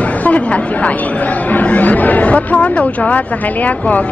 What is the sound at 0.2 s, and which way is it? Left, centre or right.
Speech, left.